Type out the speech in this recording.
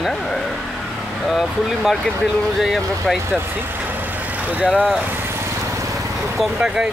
না, fully market value অনুযায়ী আমরা প্রাইস চাচ্ছি। তো যারা খুব কম টাকায়।